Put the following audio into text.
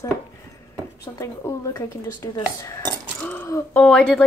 Something. Oh, look, I can just do this. Oh, I did like.